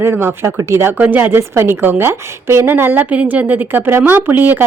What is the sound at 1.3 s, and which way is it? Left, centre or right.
A woman's voice, right.